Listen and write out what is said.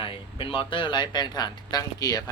เป็นมอเตอร์ไร้แปรงถ่านติดตั้งเกียร์